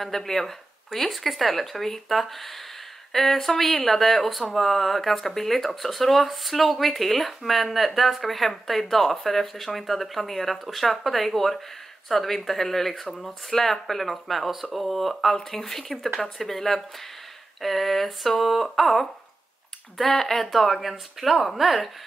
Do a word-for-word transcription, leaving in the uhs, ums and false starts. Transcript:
Men det blev på Jysk istället för vi hittade eh, som vi gillade och som var ganska billigt också. Så då slog vi till, men där ska vi hämta idag för eftersom vi inte hade planerat att köpa det igår så hade vi inte heller liksom något släp eller något med oss och allting fick inte plats i bilen. Eh, så ja, det är dagens planer.